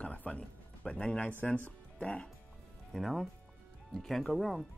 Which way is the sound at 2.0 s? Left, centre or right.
Left.